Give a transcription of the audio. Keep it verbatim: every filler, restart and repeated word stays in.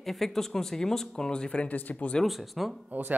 Efectos conseguimos con los diferentes tipos de luces, ¿no? O sea,